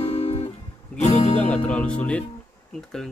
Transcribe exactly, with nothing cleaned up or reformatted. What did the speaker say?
Begini juga nggak terlalu sulit. Kalian.